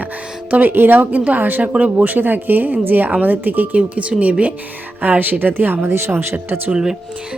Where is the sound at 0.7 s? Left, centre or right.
Right.